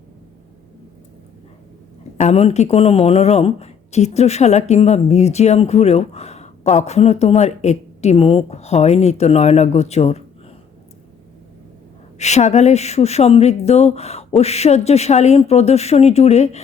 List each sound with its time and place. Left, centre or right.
2.1 s speech: left
12.2 s speech: left